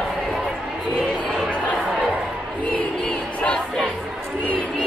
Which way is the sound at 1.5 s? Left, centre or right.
Left.